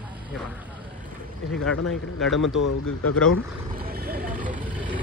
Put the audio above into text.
हे बघा, हे गार्डन आहे इकडे, गार्डन म्हणतो ग्राउंड.